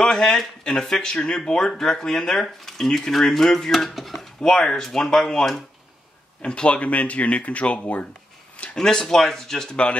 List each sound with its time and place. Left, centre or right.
0.0 s speech: centre
4.4 s speech: centre
6.4 s speech: left
8.7 s speech: centre
9.7 s speech: left